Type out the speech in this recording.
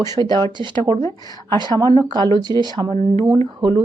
অবশ্যই দেওয়ার চেষ্টা করবে। আর সামান্য কালো জিরে, সামান্য নুন, হলুদ।